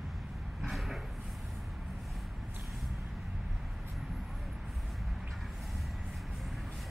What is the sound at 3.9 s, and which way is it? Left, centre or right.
Vehicle, centre.